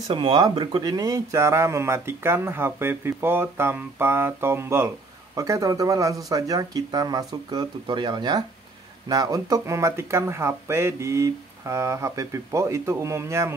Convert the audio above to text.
Semua, berikut ini cara mematikan HP Vivo tanpa tombol. Oke teman-teman, langsung saja kita masuk ke tutorialnya. Nah, untuk mematikan HP di HP Vivo itu umumnya